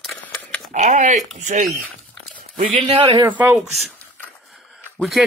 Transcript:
All right, see, we getting out of here, folks. We catch.